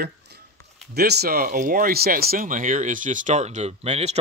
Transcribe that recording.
This Owari Satsuma here is just starting to, man, it's